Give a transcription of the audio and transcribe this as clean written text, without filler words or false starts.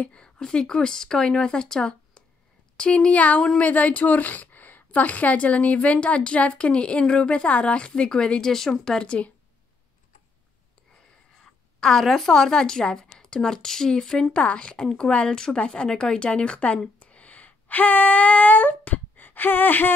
Wrth i gwisgo unwaith eto. Ti'n iawn, meddai Twrch. Falle dylen ni fynd adref cyn i unrhyw beth arall ddigwydd i dy siwmper di. Ar y ffordd adref, dyma'r tri ffrind bach yn gweld rhywbeth yn y goeden uwchben. Help! Help!